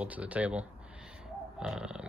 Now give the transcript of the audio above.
To the table.